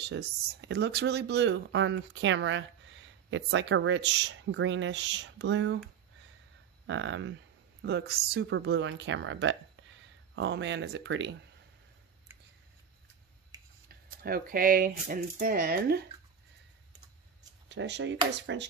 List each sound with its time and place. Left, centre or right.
0.1 s speech: right
6.9 s speech: right
13.8 s speech: right
17.6 s speech: right